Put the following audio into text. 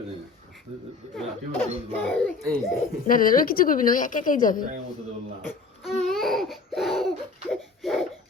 দাঁড়া দাঁড়া, কিছু করবি না, ও একা একাই যাবে।